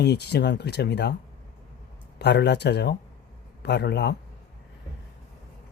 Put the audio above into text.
지정한 글자입니다. 바를라자죠. 바를라.